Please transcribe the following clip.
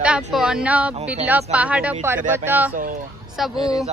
ତା ବନ, ବିଲ, ପାହାଡ଼, ପର୍ବତ ସବୁ।